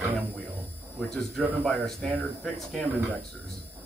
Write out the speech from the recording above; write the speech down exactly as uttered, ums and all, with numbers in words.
Cam wheel, which is driven by our standard fixed cam indexers.